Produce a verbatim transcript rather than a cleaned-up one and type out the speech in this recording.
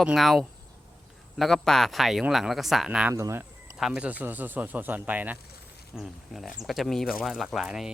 มเงา แล้วก็ป่าไผ่ข้างหลังแล้วก็สระน้ำตรงนั้นทำไปส่วนส่วนส่วนส่วนส่วนส่วนไปนะ อืมนั่นแหละมันก็จะมีแบบว่าหลากหลายใน